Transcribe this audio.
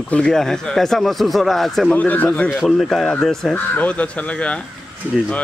खुल गया है, कैसा महसूस हो रहा है आज से मंदिर मस्जिद खोलने का आदेश है? बहुत अच्छा लगा है। जी जी।